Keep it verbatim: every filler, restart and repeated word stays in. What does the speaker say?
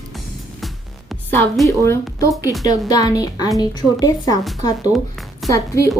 सहावी ओळ, तो कीटक, दाणे आणि छोटे साप खातो. सातवी.